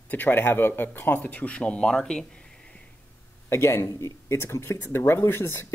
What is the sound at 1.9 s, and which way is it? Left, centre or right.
Speech, centre.